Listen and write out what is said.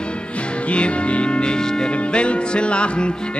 גיב די נישט דער וועלט צו לאכן.